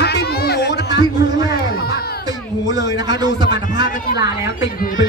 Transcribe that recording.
ติ่งหูนะคะ ติ่งหูเลย บอกว่าติ่งหูเลยนะคะ ดูสมรรถภาพนักกีฬาแล้วติ่งหูไป